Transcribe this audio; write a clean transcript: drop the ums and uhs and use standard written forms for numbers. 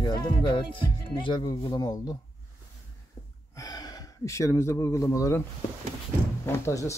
Geldim. Gayet güzel bir uygulama oldu. İş yerimizde bu uygulamaların montajlı.